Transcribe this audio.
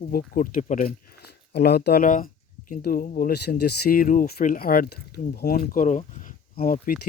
উপভোগ করতে পারেন। আল্লাহ তাআলা কিন্তু বলেছেন যে সিরু ফিল আর্দ, তুমি ভ্রমণ করো আমার পৃথিবী।